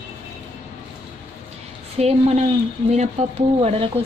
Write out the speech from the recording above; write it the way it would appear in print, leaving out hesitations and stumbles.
Same మనం మినపప్పు వడల కోసం.